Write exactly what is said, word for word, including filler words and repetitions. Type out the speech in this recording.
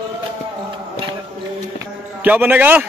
क्या बनेगा?